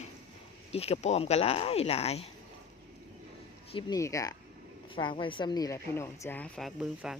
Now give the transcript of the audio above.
อีกระป้อมก็หลายหลาย คลิปนี้ก็ ฝากไว้ส่ำนี้แหละพี่น้องจ้าฝากเบิ่งฝาก